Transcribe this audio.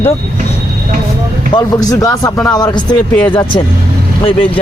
অল্প কিছু গাছ আপনারা আমার কাছ থেকে পেয়ে যাচ্ছেন এই।